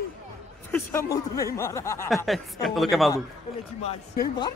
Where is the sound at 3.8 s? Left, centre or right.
Centre.